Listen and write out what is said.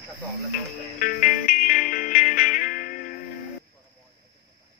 กระสอบละ200,000